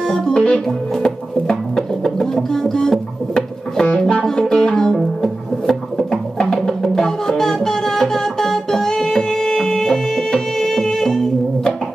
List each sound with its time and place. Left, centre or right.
0.1 s music: centre
1.8 s a sound: centre
4.0 s music: centre